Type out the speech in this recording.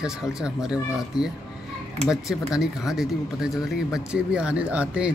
6 साल से हमारे वहाँ आती है। बच्चे पता नहीं कहाँ देती वो पता नहीं चलता, लेकिन बच्चे भी आते हैं।